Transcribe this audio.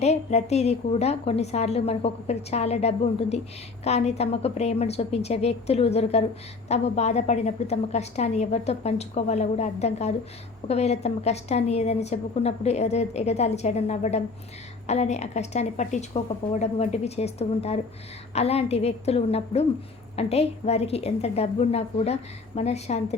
అంటే ప్రతిదీ కూడా కొన్నిసార్లు మనకు ఒక్కొక్కరికి చాలా డబ్బు ఉంటుంది. కానీ తమకు ప్రేమను చూపించే వ్యక్తులు దొరకరు. తాము బాధపడినప్పుడు తమ కష్టాన్ని ఎవరితో పంచుకోవాలో కూడా అర్థం కాదు. ఒకవేళ తమ కష్టాన్ని ఏదైనా చెప్పుకున్నప్పుడు ఎగతాళి చేయడం, నవ్వడం, అలానే ఆ కష్టాన్ని పట్టించుకోకపోవడం వంటివి చేస్తూ ఉంటారు. అలాంటి వ్యక్తులు ఉన్నప్పుడు అంటే వారికి ఎంత డబ్బున్నా కూడా మనశ్శాంతి.